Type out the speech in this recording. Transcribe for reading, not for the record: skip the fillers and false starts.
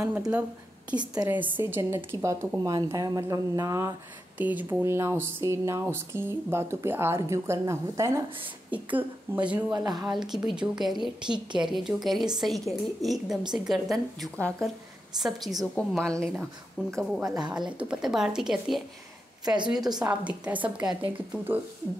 मतलब किस तरह से जन्नत की बातों को मानता है, मतलब ना तेज बोलना उससे, ना उसकी बातों पे आर्ग्यू करना। होता है ना एक मजनू वाला हाल कि भाई जो कह रही है ठीक कह रही है, जो कह रही है सही कह रही है, एकदम से गर्दन झुकाकर सब चीज़ों को मान लेना, उनका वो वाला हाल है। तो पता है भारती कहती है फैजू ये तो साफ दिखता है, सब कहते हैं कि तू तो।